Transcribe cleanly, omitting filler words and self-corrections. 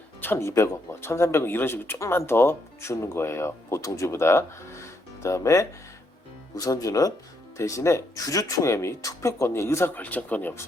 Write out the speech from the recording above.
1,200원, 뭐 1,300원 이런 식으로 좀만 더 주는 거예요. 보통주보다. 그 다음에 우선주는 대신에 주주총회 및 투표권이 의사결정권이 없어요.